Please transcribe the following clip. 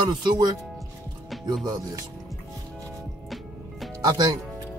Connoisseur, you'll love this one. I think.